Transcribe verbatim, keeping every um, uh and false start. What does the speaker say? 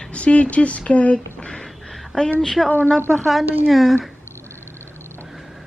Si Cheesecake. Ayan siya, oh. Napaka ano niya.